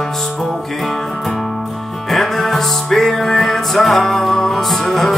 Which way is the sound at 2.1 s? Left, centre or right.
Centre.